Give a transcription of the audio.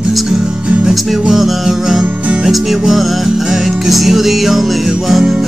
This girl makes me wanna run, makes me wanna hide, 'cause you're the only one.